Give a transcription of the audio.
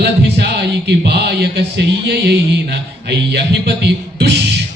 జలధిశాయికి పాయక శయ్యయైన అయ్యహిపతి.